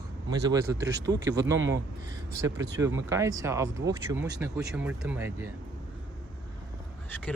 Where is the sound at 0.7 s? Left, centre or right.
Centre.